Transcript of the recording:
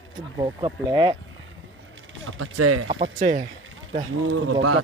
Football Club leh Apache te Football Club.